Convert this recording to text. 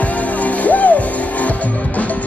Woo!